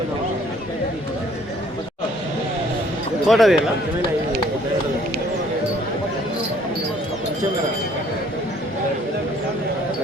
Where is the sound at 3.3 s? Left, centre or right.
Centre.